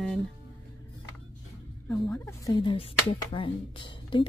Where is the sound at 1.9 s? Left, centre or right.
Centre.